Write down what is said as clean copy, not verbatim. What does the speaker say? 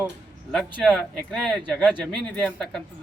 ಲಕ್ಷ ಎಕರೆ ಜಾಗ ಜಮೀನಿದೆ ಅಂತಕ್ಕಂಥದ್ದು.